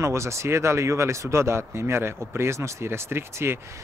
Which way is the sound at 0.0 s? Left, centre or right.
Right.